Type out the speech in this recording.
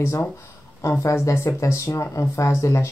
En phase d'acceptation, en phase de lâcher.